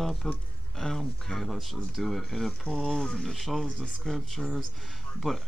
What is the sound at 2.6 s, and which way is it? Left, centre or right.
Speech, centre.